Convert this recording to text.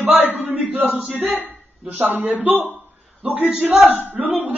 Économiques de la société, de Charlie Hebdo. Donc les tirages, le nombre.